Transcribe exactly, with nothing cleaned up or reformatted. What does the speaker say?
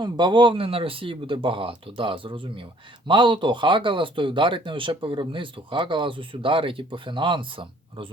Бавовни на Росії буде багато, да, зрозуміло. Мало того, Хагалас той ударить не лише по виробництву, Хагалас ось ударить і по фінансам.